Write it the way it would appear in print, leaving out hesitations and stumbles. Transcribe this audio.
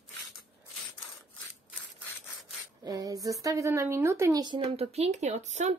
Zostawię to na minutę, niech się nam to pięknie odsączy.